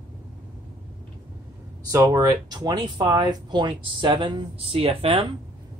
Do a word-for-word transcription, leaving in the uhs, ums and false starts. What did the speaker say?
So we're at twenty-five point seven C F M.